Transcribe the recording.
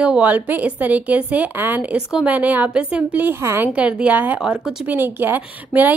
Wall पे इस तरीके से। एंड इसको मैंने यहाँ पे सिंपली हैंग कर दिया है और कुछ भी नहीं किया है। मेरा।